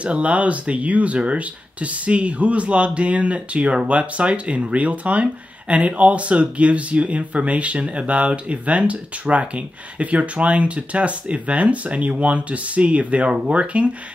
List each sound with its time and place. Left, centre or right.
0.0 s speech: right